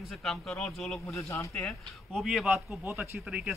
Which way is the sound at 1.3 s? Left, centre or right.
Left.